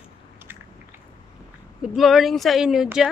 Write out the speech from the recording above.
Good morning sa inyo dyan.